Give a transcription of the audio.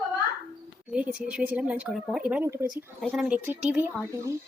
শুয়ে গেছি, শুয়েছিলাম লাঞ্চ করার পর। এবার আমি উঠে পড়েছি আর এখানে আমি দেখছি টিভি আর টিভি।